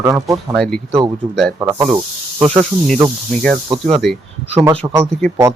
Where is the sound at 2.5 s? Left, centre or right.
Centre.